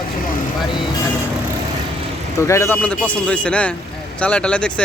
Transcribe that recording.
সুমন, বাড়ি। তো গাড়িটা তো আপনাদের পছন্দ হয়েছে না? চালায় টালায় দেখছে?